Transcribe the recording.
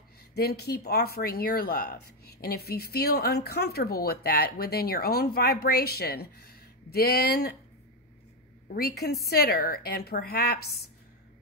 Then keep offering your love. And if you feel uncomfortable with that within your own vibration, then reconsider and perhaps